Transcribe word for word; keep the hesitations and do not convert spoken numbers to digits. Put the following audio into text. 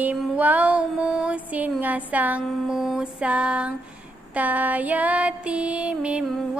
Mim waw mu sin ngasang musang. Ta ya ti mim.